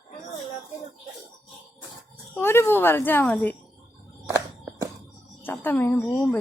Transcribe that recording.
ഒരു പൂ പറിച്ചാ മതി. ചത്ത മീനും പൂവും.